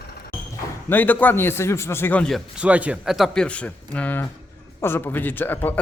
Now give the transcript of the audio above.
No i dokładnie, jesteśmy przy naszej Hondzie. Słuchajcie, etap pierwszy. Można powiedzieć, że